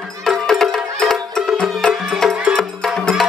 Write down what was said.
(no speech)